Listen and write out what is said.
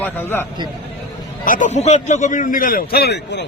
लाखाला जा. आता फुकट नको मिळून निघाले. चला रे.